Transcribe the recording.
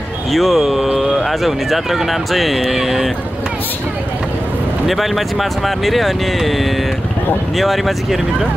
यो आज हुने जात्राको नाम चाहिँ नेपालीमा चाहिँ माछा मार्ने रे, अनि नेवारीमा चाहिँ के अरे मित्र?